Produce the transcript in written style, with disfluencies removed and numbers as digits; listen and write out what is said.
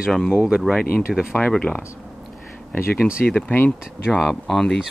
These are molded right into the fiberglass. As you can see, the paint job on these